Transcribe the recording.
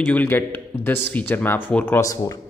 You will get this feature map 4x4.